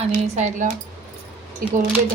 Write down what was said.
आणि साईडला ती करून देते.